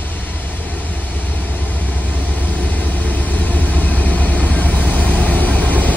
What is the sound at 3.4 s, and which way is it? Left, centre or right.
Vehicle, left.